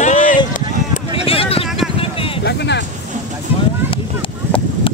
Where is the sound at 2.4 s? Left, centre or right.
Left.